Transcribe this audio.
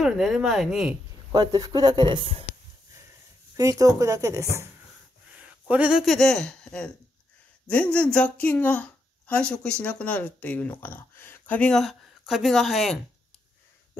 夜寝る前にこうやって拭くだけです。拭いておくだけです。これだけで、全然雑菌が繁殖しなくなるっていうのかな。カビが生えん。